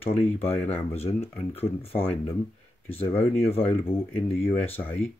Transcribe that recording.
On eBay and Amazon and couldn't find them because they're only available in the USA.